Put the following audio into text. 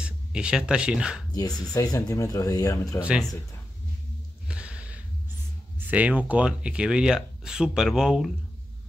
Y ya está lleno. 16 centímetros de diámetro de maceta. Seguimos con Echeveria Super Bowl.